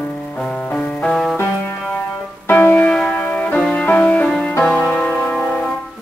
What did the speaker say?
(no speech)